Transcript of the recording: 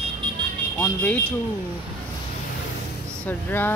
On way to Sadras.